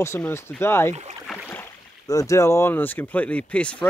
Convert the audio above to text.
Awesome is today, the Dell Island is completely pest free.